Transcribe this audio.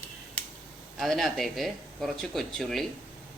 അതിനകത്തേക്ക് കുറച്ച് കൊച്ചുള്ളി,